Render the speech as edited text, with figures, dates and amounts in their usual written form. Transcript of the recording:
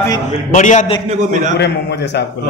काफी बढ़िया देखने को मिला, पूरे मोमो जैसा आपको।